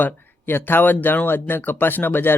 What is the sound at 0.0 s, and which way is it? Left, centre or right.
Speech, left.